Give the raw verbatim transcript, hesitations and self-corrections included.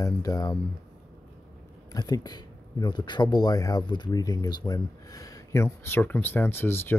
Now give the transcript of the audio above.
And um, I think, you know, the trouble I have with reading is when, you know, circumstances just